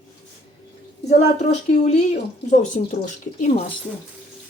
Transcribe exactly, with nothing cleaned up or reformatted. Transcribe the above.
Взяла трошки олію, зовсім трошки, і масло.